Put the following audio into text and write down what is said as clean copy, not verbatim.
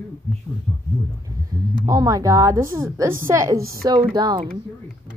Oh my god, this set is so dumb.